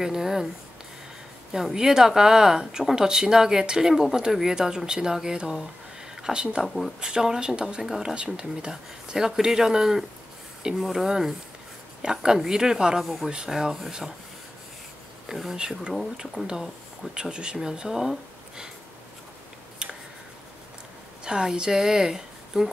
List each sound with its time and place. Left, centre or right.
0.0 s speech: centre
1.5 s speech: centre
6.6 s speech: centre
7.0 s speech: centre
13.0 s speech: centre
13.3 s speech: centre
15.2 s speech: centre
17.1 s speech: centre
21.2 s speech: centre